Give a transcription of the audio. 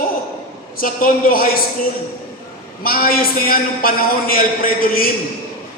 Sa Tondo High School. Maayos na yan nung panahon ni Alfredo Lim.